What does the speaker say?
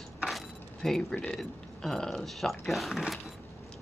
Favorited shotgun.